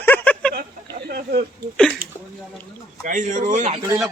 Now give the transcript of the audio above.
काही रोहन हातोडीला.